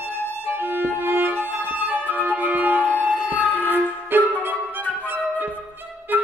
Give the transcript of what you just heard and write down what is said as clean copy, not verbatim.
(no speech)